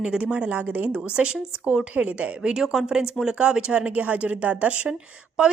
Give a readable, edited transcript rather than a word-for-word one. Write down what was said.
ನಿಗದಿ ಮಾಡಲಾಗಿದೆ ಎಂದು ಸೆಷನ್ಸ್ ಕೋರ್ಟ್ ಹೇಳಿದೆ. ವಿಡಿಯೋ ಕಾನ್ಫರೆನ್ಸ್ ಮೂಲಕ ವಿಚಾರಣೆಗೆ ಹಾಜರಿದ್ದ ದರ್ಶನ್.